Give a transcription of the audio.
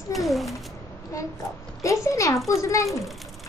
Mantap. Desa ni apa sebenarnya?